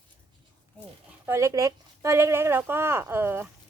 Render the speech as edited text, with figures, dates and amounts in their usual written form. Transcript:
นี่ต้นเล็กๆต้นเล็กๆแล้วก็